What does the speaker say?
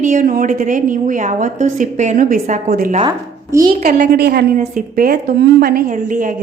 Video ನೋಡಿದರೆ ನೀವು ಯಾವತ್ತೂ ಸಿಪ್ಪೆಯನ್ನು ಬಿಸಾಕೋದಿಲ್ಲ. ಈ ಕಲ್ಲಂಗಡಿ ಹಣ್ಣಿನ ಸಿಪ್ಪೆ ತುಂಬಾನೇ ಹೆಲ್ದಿಯಾಗಿ.